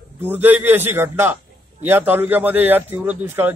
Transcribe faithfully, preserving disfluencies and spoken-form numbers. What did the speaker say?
दुर्दैवी अशी घटना या तालुक्यामध्ये या तीव्र दुष्काळ.